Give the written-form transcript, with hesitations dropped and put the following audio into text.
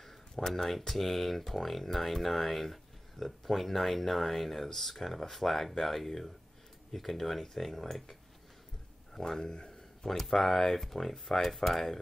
119.99. The 0.99 is kind of a flag value. You can do anything like 125.55.